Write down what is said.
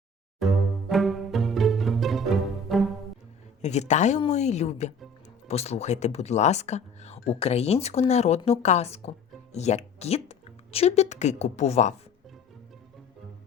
Вітаю, мої любі! Послухайте, будь ласка, українську народну казку, як кіт чобітки купував.